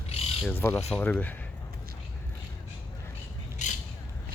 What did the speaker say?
Jest woda, są ryby.